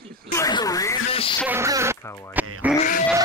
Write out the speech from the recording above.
Like the Raiders, sucker! Kawaii.